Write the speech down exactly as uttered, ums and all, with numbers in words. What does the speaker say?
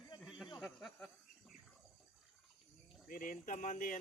మీరు ఎంతమంది?